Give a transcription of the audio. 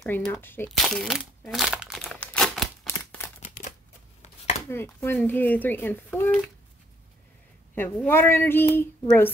Try not to shake the can. Right. All right, 1, 2, 3, and 4. Have Water Energy, Rose.